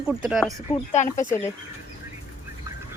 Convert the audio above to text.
கொடுத்துட்டு வர, கொடுத்து அனுப்ப சொல்லு.